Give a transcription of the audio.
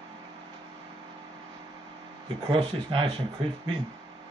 The crust is nice and crispy.